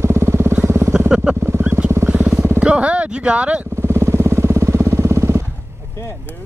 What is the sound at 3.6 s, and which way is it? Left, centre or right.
Vehicle, right.